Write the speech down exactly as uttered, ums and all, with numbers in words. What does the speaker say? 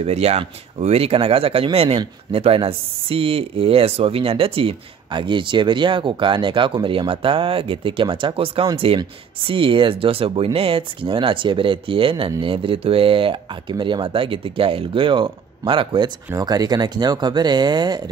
Beria wirikana gaja kanyumene nitwari na C A S Wavinya Ndeti agicheberia gukaneka kumeria mata giti kia Machakos County. C A S Joseph Boinnet kinyawe na cheberetie na nethiritwe akimeria mata giti kia Elgeyo Marakwet no karikana kinya kabere.